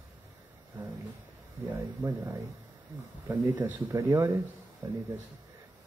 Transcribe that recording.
Y hay, bueno, hay planetas superiores, planetas.